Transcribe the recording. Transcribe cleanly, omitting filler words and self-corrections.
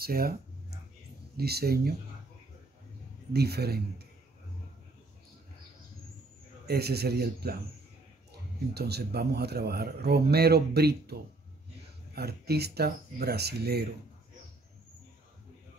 Sea diseño diferente. Ese sería el plan. Entonces vamos a trabajar Romero Britto, artista brasilero.